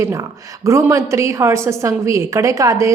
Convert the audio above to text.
ગૃહમંત્રી હર્ષ સંઘવીએ કડક આદેશ.